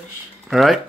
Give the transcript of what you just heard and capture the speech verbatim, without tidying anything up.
All right.